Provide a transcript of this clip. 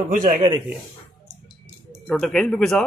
घुस जाएगा। देखिए रोटर कहीं भी घुसा।